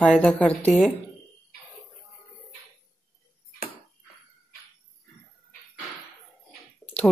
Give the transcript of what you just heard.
फ़ायदा करती है।